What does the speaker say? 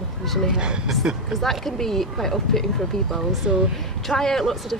usually helps, because that can be quite off-putting for people. So try out lots of different